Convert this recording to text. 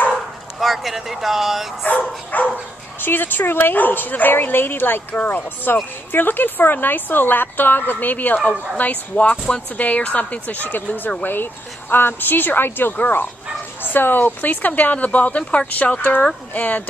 Bark at other dogs. She's a true lady. She's a very ladylike girl. So if you're looking for a nice little lap dog with maybe a nice walk once a day or something so she could lose her weight, she's your ideal girl. So please come down to the Baldwin Park Shelter and